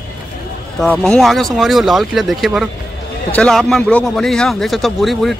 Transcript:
तो महू आ गए संगवारी हो लाल किला देखे बर। तो चलो आप मन ब्लॉग में बनी है, देख सकते हो भूरी भूरी।